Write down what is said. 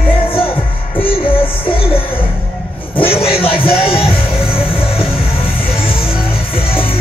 Hands up, be mad, stay mad. We win like that.